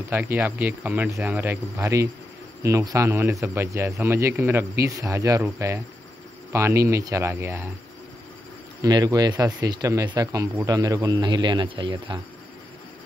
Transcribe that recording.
ताकि आपके एक कमेंट से हमारा एक भारी नुकसान होने से बच जाए। समझिए कि मेरा 20,000 रुपये पानी में चला गया है। मेरे को ऐसा सिस्टम, ऐसा कंप्यूटर मेरे को नहीं लेना चाहिए था।